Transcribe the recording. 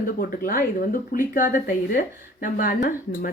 வந்து போட்டுக்கலாம். இது வந்து புளிக்காத தயிர். நம்ம அண்ணா இந்த மாதிரி.